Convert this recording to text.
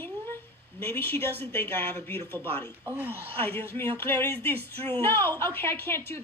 Maybe she doesn't think I have a beautiful body. Oh, ay, Dios mío, Claire, is this true? No, okay, I can't do